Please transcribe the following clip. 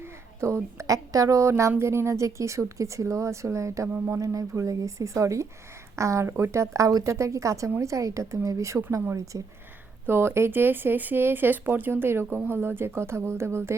তো একটারও নাম জানি না যে কি শুটকি ছিল, আসলে এটা আমার মনে নাই, ভুলে গেছি, সরি। আর ওইটাতে আর কি কাঁচামরিচ, আর এটাতে মেবি শুকনা মরিচের। তো এই যে শেষ পর্যন্ত এরকম হলো যে কথা বলতে বলতে।